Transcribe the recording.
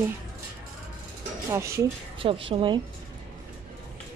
আসি সব সময়।